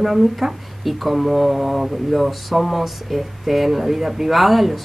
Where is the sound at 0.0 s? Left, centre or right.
Centre.